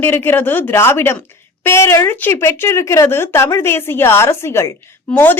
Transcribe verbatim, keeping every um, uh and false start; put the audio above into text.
கொண்டிருக்கிறது திராவிடம். பேரெழுச்சி பெற்றிருக்கிறது தமிழ் தேசிய அரசியல். மோடி.